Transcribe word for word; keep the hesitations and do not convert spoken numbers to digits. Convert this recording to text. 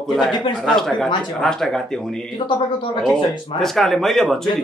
राष्ट्रघाती राष्ट्रघाती हुने। त्यस कारणले मैले भन्छु नि।